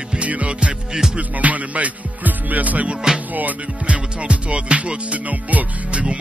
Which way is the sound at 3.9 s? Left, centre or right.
Right.